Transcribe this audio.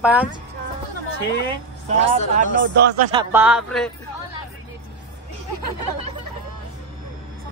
5 6 7 8 9 10 जना। बापरे।